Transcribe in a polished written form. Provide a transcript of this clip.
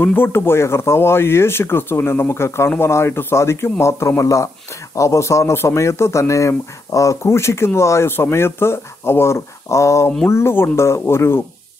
മുൻപോട്ട് പോയ കർത്താവായ യേശു ക്രിസ്തുവിനെ നമുക്ക് കാണുവാനായിട്ട് സാധിക്കും. മാത്രമല്ല, അവസാന സമയത്ത് തന്നെ ക്രൂശിക്കുന്നതായ സമയത്ത് അവർ ആ മുള്ളുകൊണ്ട് ഒരു